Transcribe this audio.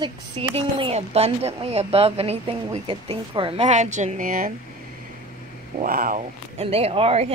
Exceedingly abundantly above anything we could think or imagine, man. Wow. And they are.